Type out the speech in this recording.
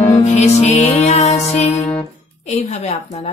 ভেসে আসে। এইভাবে আপনারা।